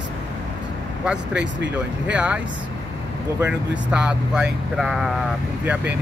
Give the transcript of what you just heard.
Quase 3 trilhões de reais. O governo do estado vai entrar com via.